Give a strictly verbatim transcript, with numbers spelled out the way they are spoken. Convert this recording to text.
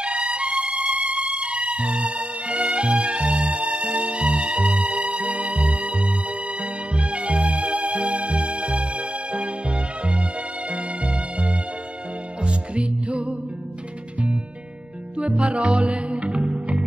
Ho scritto due parole.